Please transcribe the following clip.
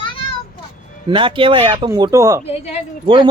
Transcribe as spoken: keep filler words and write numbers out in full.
ના કહેવાય, આ તો મોટો હ. ગોળ.